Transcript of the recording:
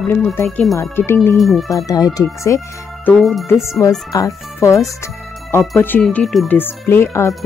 Problem होता है कि मार्केटिंग नहीं हो पाता है ठीक से। तो this was our first opportunity to display our.